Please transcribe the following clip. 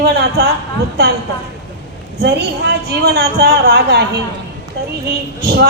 जीवनाचा वृत्तांत. जरी ह्या जीवनाचा राग आहे, तरीही श्वास.